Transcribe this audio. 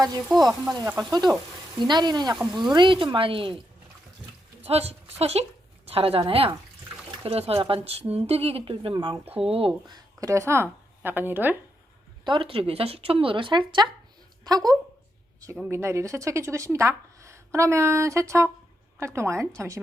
가지고 한번 약간 소독. 미나리는 약간 물에 좀 많이 서식 잘하잖아요. 그래서 약간 진드기도 좀 많고, 그래서 약간 이를 떨어뜨리기 위해서 식초물을 살짝 타고 지금 미나리를 세척해주고 있습니다. 그러면 세척할 동안 잠시만.